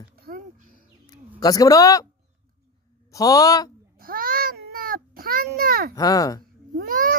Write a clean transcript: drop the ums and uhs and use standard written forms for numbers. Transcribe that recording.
कस के पढ़ो। फ। फ न फन। हाँ। म।